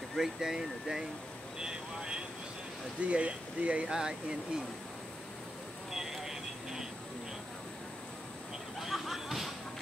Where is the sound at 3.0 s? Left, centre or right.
Right.